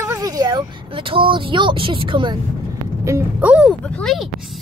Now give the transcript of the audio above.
Another video, and the told Yorkshire's coming. And oh, the police.